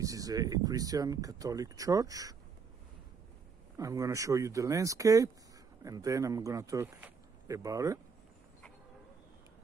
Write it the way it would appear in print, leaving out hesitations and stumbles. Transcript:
This is a Christian Catholic church. I'm going to show you the landscape and then I'm going to talk about it.